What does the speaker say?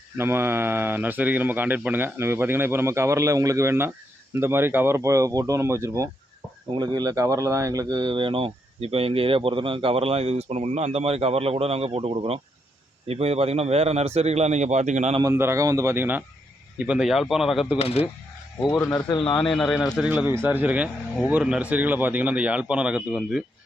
நம்ம நர்சரிக்கு நம்ம கான்டாக்ட் பண்ணுங்கள். நம்ம பார்த்திங்கன்னா இப்போ நம்ம கவரில் உங்களுக்கு வேணும்னா இந்த மாதிரி கவர் போட்டும் நம்ம வச்சுருப்போம். உங்களுக்கு இல்லை கவரில் தான் எங்களுக்கு வேணும், இப்போ எங்கள் ஏரியா பொறுத்தவரை கவர்லாம் இது யூஸ் பண்ண முடியும்னா அந்த மாதிரி கவரில் கூட நாங்கள் போட்டு கொடுக்குறோம். இப்போ இது பார்த்திங்கன்னா வேறு நர்சரிகளாக நீங்கள் பார்த்தீங்கன்னா நம்ம இந்த ரகம் வந்து பார்த்திங்கன்னா இப்போ இந்த யாழ்ப்பாண ரகத்துக்கு வந்து ஒவ்வொரு நர்சரி நானே நிறைய நர்சரிகளை போய் விசாரிச்சிருக்கேன். ஒவ்வொரு நர்சரிகளை பார்த்திங்கன்னா இந்த யாழ்ப்பாண ரகத்துக்கு வந்து.